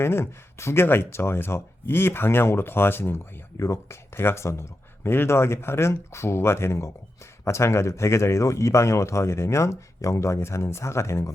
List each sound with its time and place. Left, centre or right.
0.0 s speech: left